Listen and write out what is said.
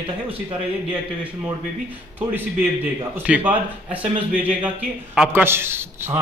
है, उसी तरह ये डीएक्टिवेशन मोड पे भी थोड़ी सी बीप देगा। उसके बाद SMS भेजेगा कि आपका।